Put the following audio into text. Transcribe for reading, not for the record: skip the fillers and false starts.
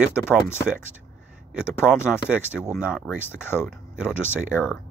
If the problem's fixed. If the problem's not fixed, it will not erase the code. It'll just say error.